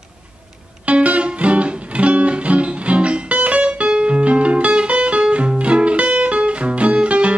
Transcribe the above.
(no speech)